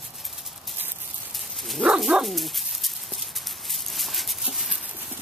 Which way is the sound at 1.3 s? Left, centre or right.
Centre.